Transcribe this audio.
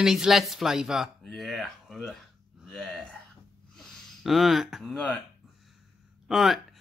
Needs less flavour. Yeah. Yeah. Alright. Right. Alright.